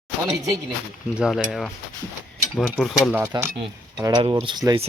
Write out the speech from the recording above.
खोलायचंय की नाही? झालंय बा. भरपूर खोलला आता. आता डायरेक्ट वर उचलायचं.